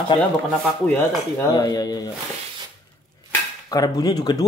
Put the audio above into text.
Ya, bukan paku ya tadi ya. Iya. Karbunya juga dua.